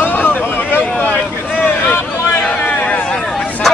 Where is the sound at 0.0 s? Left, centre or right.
Left.